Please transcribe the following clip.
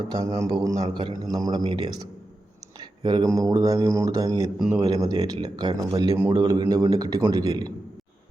താങ്ങാൻ പോകുന്ന ആൾക്കാരാണ് നമ്മുടെ മീഡിയാസ്. ഇവർക്ക് മൂട് താങ്ങി മൂട് താങ്ങി എത്തുന്ന വരെ മതിയായിട്ടില്ല. കാരണം വലിയ മൂടുകൾ വീണ്ടും വീണ്ടും കിട്ടിക്കൊണ്ടിരിക്കുകയല്ലേ.